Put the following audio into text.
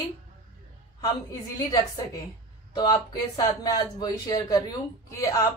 हम इजीली रख सकें। तो आपके साथ मैं आज वही शेयर कर रही हूँ कि आप।